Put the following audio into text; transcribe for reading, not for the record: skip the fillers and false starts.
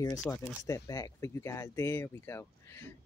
Here so I can step back for you guys. There we go.